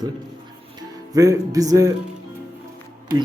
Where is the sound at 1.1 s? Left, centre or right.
Centre.